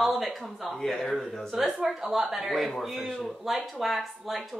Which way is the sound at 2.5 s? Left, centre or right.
Centre.